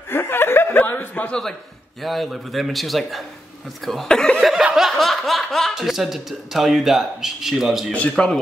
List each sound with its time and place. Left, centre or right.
0.1 s chuckle: left
2.0 s speech: centre
4.7 s speech: centre
7.9 s a man's voice: centre